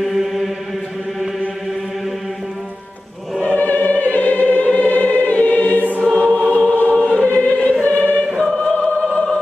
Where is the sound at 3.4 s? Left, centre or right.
Left.